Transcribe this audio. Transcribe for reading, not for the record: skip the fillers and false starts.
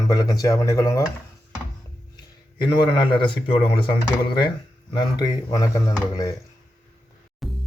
நண்பர்களுக்கும் ஷேர் பண்ணிக்கொள்ளுங்க. இன்னொரு நல்ல ரெசிபியோடு உங்களை சந்தித்துக் கொள்கிறேன். நன்றி, வணக்கம் நண்பர்களே.